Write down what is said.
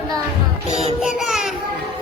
ടീച്ചറേ.